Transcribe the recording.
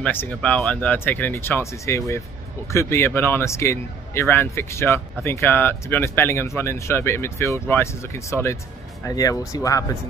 Messing about and taking any chances here with what could be a banana skin Iran fixture. I think, to be honest, Bellingham's running the show a bit in midfield. Rice is looking solid. And yeah, we'll see what happens.